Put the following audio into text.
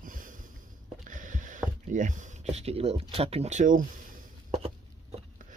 Yeah, just get your little tapping tool.